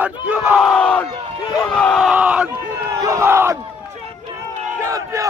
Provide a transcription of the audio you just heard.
Come on! Come on! Come on! Champion!